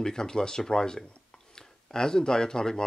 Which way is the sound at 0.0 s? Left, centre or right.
Centre.